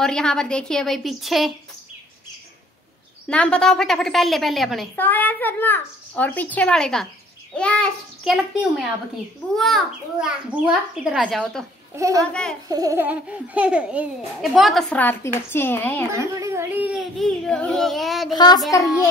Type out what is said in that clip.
और यहाँ पर देखिए भाई पीछे, नाम बताओ फटाफट पहले पहले अपने। सौरभ शर्मा। और पीछे वाले का? यश। क्या लगती हूँ मैं आपकी? बुआ। बुआ। बुआ इधर आ जाओ तो। ये बहुत शरारती बच्चे हैं ना, खास कर ये।